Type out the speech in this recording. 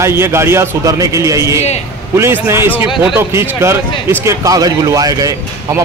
ये गाड़ियां सुधरने के लिए आई है। पुलिस ने इसकी फोटो खींचकर इसके कागज बुलवाए गए। हम।